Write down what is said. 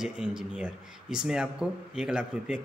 Engineer, इसमें आपको 1 लाख रुपये।